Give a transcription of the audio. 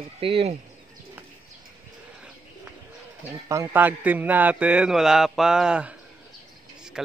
Team. Yung pang tag team natin, wala pa.